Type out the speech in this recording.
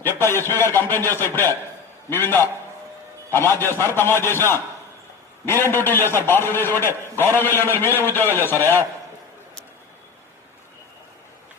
చెప్తా, ఎస్పీ గారు కంప్లైంట్ చేస్తా ఇప్పుడే మీ మీద. తమాజ్ చేస్తారు, తమాజ్ చేసినా మీరేం డ్యూటీలు చేస్తారు? భారతదేశం అంటే గౌరవం లేని మీరే ఉద్యోగాలు చేస్తారా?